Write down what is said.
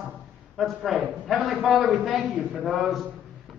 Let's pray. Heavenly Father, we thank you for those